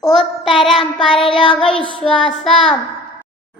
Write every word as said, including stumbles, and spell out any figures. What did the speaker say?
ഉത്തരം പരലോക വിശ്വാസം.